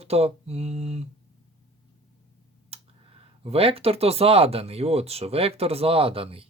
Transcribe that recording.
Тобто вектор то заданий, от що, вектор заданий.